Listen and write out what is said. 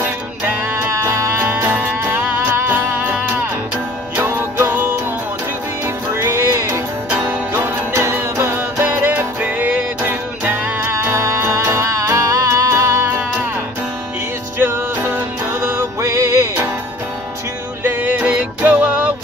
Tonight, you're going to be free. Gonna never let it be tonight. It's just another way to let it go away.